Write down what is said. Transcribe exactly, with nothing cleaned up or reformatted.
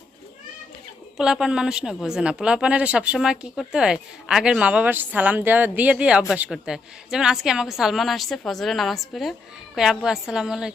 পোলাপান মানুষ না, বোঝে না। পোলাপানের সবসময় কি করতে হয়, আগের মা বাবার সালাম দেওয়া দিয়ে দিয়ে অভ্যাস করতে হয়। যেমন আজকে আমাকে সালমান আসছে ফজরে নামাজ পড়ে, কই আব্বু আসসালামু আলাইকুম।